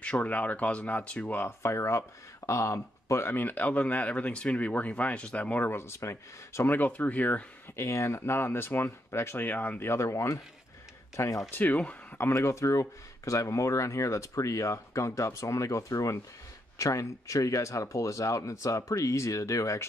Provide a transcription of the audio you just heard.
short it out or cause it not to fire up. But I mean, other than that, everything seemed to be working fine. It's just that motor wasn't spinning. So I'm gonna go through here, and not on this one, but actually on the other one, Tinyhawk 2. I'm gonna go through, because I have a motor on here that's pretty gunked up. So I'm gonna go through and try and show you guys how to pull this out. And it's pretty easy to do, actually.